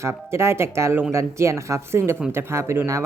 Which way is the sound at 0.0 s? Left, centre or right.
Right.